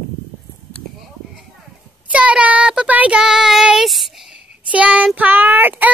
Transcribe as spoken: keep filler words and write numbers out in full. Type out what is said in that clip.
Ta-da! Bye-bye, guys! See you in part.